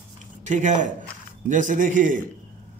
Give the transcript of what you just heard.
ठीक है, जैसे देखिए।